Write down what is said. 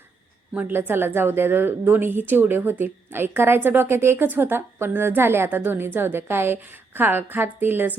म्हटलं चला जाऊ द्या, दोन्हीही चिवडे होते. करायचं डोक्यात एकच होता, पण झाले आता दोन्ही, जाऊ द्या काय खातीलच.